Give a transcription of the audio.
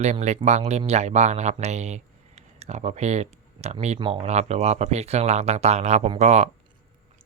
เล่มเล็กบ้างเล่มใหญ่บ้างนะครับ ใน ประเภทมีดหมอนะครับ หรือว่าประเภทเครื่องรางต่างๆนะครับ ผมก็